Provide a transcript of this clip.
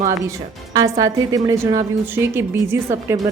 આવી છે. આ સાથે તેમણે જણાવ્યું છે કે 2 સપ્ટેમ્બર.